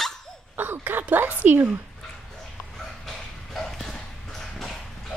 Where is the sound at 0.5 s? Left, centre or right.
Right.